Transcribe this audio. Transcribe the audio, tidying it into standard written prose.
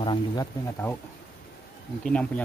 Orang juga tapi nggak tahu. Mungkin yang punya.